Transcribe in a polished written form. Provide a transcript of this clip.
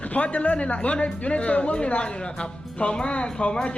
พอเจริญนี่แหละอยู่ในตัวเมืองนี่แหละ นี่แหละครับ เขามา